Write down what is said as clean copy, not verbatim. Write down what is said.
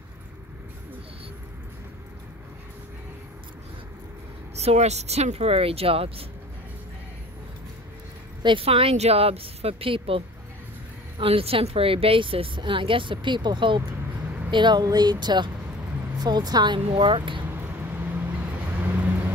Source temporary jobs. They find jobs for people on a temporary basis, and I guess the people hope it'll lead to full-time work.